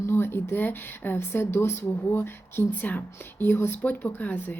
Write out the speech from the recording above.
Воно йде все до свого кінця. І Господь показує.